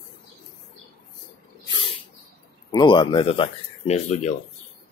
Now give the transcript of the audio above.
Ну ладно, это так, между делом.